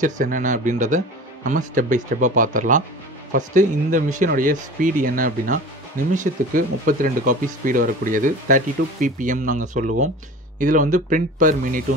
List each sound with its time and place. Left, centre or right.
0.0 s speech: right